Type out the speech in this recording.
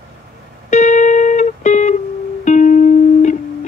(no speech)